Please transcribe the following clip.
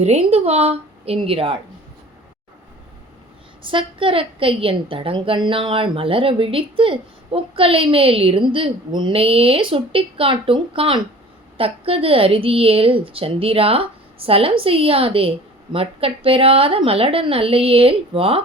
விரைந்து வா என்கிறாள். சக்கரக்கையன் தடங்கண்ணாள் மலர விழித்து ஒக்கலை மேல் இருந்து உன்னையே சுட்டிக்காட்டும் காண். தக்கது அரிதியேல் சந்திரா சலம் செய்யாதே, மட்கட்பெறாத மலடன் அல்லையேல் வா.